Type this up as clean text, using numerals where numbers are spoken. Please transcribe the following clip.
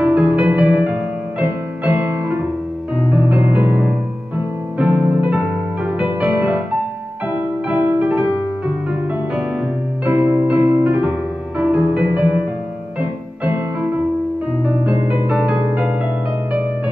(no speech)